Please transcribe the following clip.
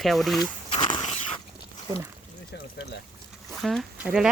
แขวดี พู้นน่ะ ฮะ ไปได้แล้ว